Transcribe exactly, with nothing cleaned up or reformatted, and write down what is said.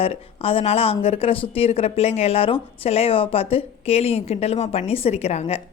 அதனால் அங்கே இருக்கிற சுற்றி இருக்கிற பிள்ளைங்க எல்லாரும் செல்லையாவை பார்த்து கேலியும் கிண்டலுமா பண்ணி சிரிக்கிறாங்க.